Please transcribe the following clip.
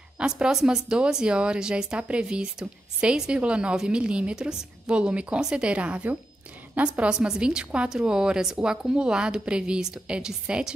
As próximas 12 horas já está previsto 6,9 milímetros, volume considerável. Nas próximas 24 horas, o acumulado previsto é de 7.